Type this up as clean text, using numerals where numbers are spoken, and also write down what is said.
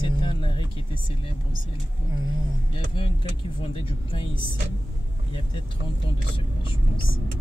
C'était un arrêt qui était célèbre aussi à l'époque. Il y avait un gars qui vendait du pain ici, il y a peut-être 30 ans de cela, je pense.